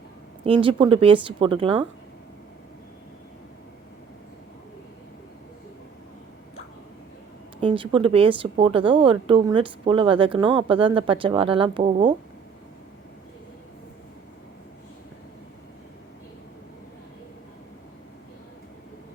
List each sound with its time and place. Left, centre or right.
0.4 s a woman's voice: centre
7.6 s a woman's voice: centre